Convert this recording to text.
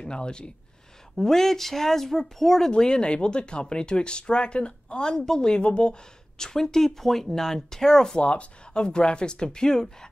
Technology, which has reportedly enabled the company to extract an unbelievable 20.9 teraflops of graphics compute.